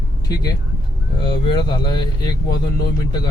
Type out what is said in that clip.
ठीक आहे, वेळ झाला आहे 1 वाजून 9 मिनटं.